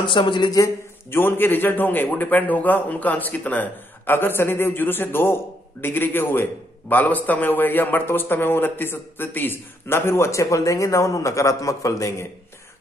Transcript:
समझ लीजिए, जो उनके रिजल्ट होंगे वो डिपेंड होगा उनका अंश कितना है। अगर शनिदेव 0 से 2 डिग्री के हुए, बालावस्था में हुए या मर्तावस्था में हुए 29 से 30, ना फिर वो अच्छे फल देंगे ना उन्हें नकारात्मक फल देंगे।